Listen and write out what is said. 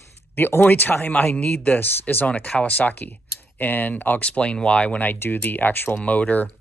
The only time I need this is on a Kawasaki, and I'll explain why when I do the actual motor.